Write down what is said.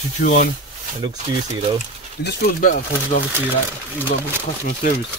To chew on. It looks juicy though. It just feels better because obviously like you've got good customer service.